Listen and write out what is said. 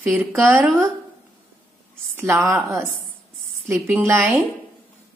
फिर curve, sleeping line.